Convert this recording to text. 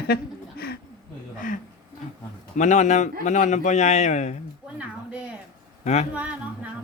มานอนนำพ่อใหญ่ ว่าหนาวเด้ ฮะ ว่าเนาะหนาว